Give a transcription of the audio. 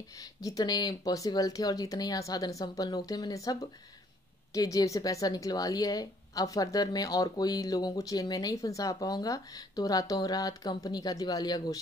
जितने पॉसिबल थे और जितने यहाँ साधन संपन्न लोग थे, मैंने सब के जेब से पैसा निकलवा लिया है। अब फर्दर मैं और कोई लोगों को चेन में नहीं फंसा पाऊंगा। तो रातों रात कंपनी का दिवालिया घोषित।